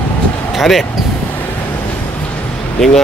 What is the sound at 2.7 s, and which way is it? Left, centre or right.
Speech, centre.